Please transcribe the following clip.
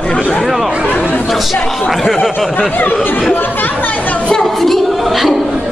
じゃあ次、はい。